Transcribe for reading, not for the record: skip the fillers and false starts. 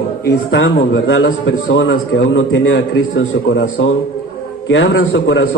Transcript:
Instamos, ¿verdad?, a las personas que aún no tienen a Cristo en su corazón, que abran su corazón.